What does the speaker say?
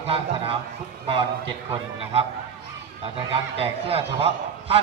ข้างสนามฟุตบอล7คนนะครับ เราจะการแจกเสื้อเฉพาะท่าน